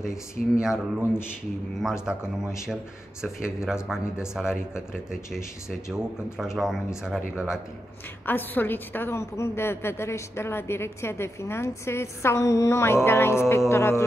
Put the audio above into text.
Exim, iar luni și marți, dacă nu mă înșel, să fie virați banii de salarii către TC și SGU pentru a-și lua oamenii salariile la timp. Ați solicitat un punct de vedere și de la Direcția de Finanțe sau numai de la Inspectoratul?